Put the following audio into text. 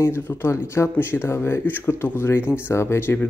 Total 2.67 AB, 3.49 rating ise ABC 1.